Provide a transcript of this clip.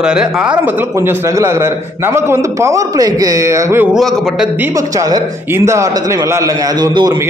ஆரம்பத்தில் கொஞ்சம் ஸ்ட்ரகிள் ஆகுறாரு. நமக்கு வந்து பவர் பிளேக்காகவே உருவாக்கப்பட்ட தீபக் சாகர் இந்த ஆட்டத்திலையும் விளையாடலைங்க. அது வந்து ஒரு மிக